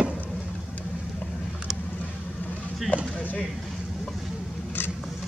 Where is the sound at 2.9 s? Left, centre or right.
Left.